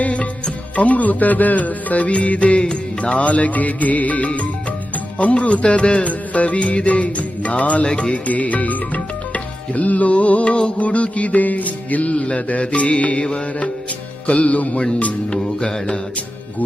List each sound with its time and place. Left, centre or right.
0.0 s music: left
8.3 s music: left
12.1 s music: left
15.3 s music: centre